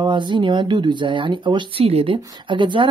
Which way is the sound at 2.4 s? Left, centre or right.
Right.